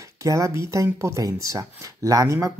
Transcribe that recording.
che ha la vita in potenza. L'anima.